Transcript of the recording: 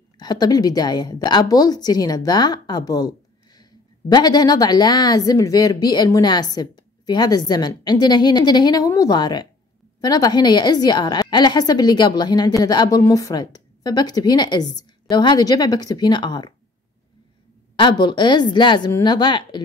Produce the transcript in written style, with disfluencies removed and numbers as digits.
أحطه بالبداية، the apple تصير هنا the apple. بعدها نضع لازم ال verb be المناسب في هذا الزمن. عندنا هنا هو مضارع، فنضع هنا يا is يا are على حسب اللي قبله. هنا عندنا the apple مفرد، فبكتب هنا is، لو هذا جمع بكتب هنا are. Apple is، لازم نضع.